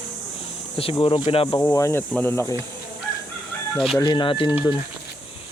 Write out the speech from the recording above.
Ito siguro pinapakuha niya at malalaki. Dadalhin natin dun.